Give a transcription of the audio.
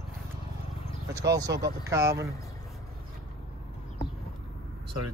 It's also got the carbon, sorry,